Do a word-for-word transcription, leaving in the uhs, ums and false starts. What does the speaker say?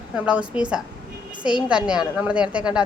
Blouse പീസാണ്, same തന്നെയാണ് നമ്മൾ നേരത്തെ കണ്ട.